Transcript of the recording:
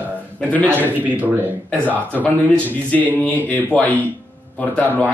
Mentre invece altri tipi di problemi. Esatto, quando invece disegni e puoi portarlo.